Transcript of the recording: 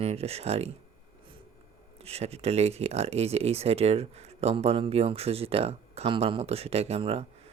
এটা সারিটা লিখি। আর এই যে এই সাইডের লম্বালম্বি অংশ যেটা খাম্বার মতো, সেটাকে আমরা